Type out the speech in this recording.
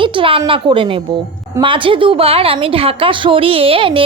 রান্না করে নেব। মাঝে দুবার আমি ঢাকা সরিয়ে।